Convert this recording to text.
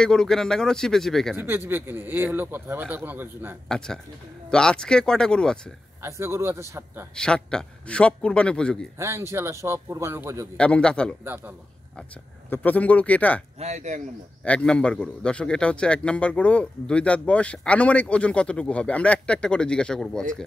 গরু কেনেন না কেন, চিপে চিপে কেনেন? চিপে চিপে কিনে, এই হলো কথা, এবার কোনো কিছু না। আচ্ছা, তো আজকে কয়টা গরু আছে? আজকে গরু আছে 7টা। 7টা, সব কুরবানি উপযোগী? হ্যাঁ ইনশাআল্লাহ সব কুরবানির উপযোগী এবং দাঁতালো। দাঁতালো। আচ্ছা, তো প্রথম গরু কি এটা? হ্যাঁ, এটা 1 নম্বর। 1 নম্বর গরু। দর্শক, এটা হচ্ছে 1 নম্বর গরু, দুই দাঁত বয়স। আনুমানিক ওজন কতটুকু হবে? আমরা একটা একটা করে জিজ্ঞাসা করবো আজকে।